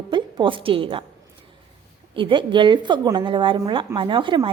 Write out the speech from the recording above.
Post ചെയ്യുക. ഇത് Gulf ഗുണനിലവാരമുള്ള മനോഹരമായ.